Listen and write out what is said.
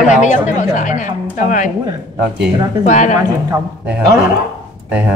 Này mới giống tế bào sợi nè. Đâu rồi? Đâu chị? Qua rồi. Đây hả chị? Đây hả?